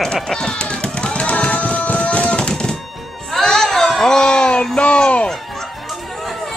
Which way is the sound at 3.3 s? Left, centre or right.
Centre.